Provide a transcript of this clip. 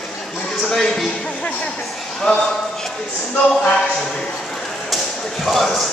You think it's a baby? But it's not actually, because